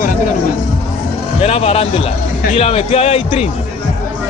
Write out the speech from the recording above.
Farándula nomás. Mera farándula. Y la metí ahí, trin.